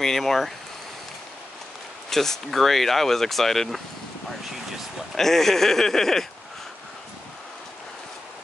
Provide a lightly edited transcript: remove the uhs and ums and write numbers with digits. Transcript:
Me anymore. Just great. I was excited. Aren't you just lucky?